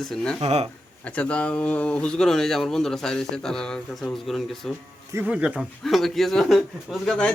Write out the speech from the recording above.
না? হ্যাঁ। আচ্ছা, তা হুজগরণ, এই যে আমার বন্ধুরা চাই রয়েছে, তার কাছে হুজগরণ কিছু। কি ফুল করতাম? কিছু হুজগর।